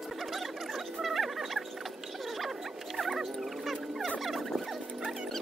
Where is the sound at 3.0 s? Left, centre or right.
Centre.